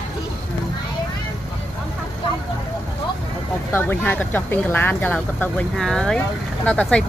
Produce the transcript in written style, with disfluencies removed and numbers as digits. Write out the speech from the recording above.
អ៊ំទៅវិញហើយ គាត់ចុះទិញកឡានចា ឥឡូវគាត់ទៅវិញហើយ នៅតែសៃ។